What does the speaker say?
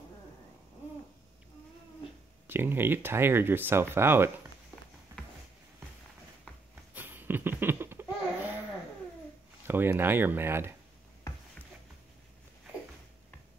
Junior, you tired yourself out. Oh yeah, now you're mad.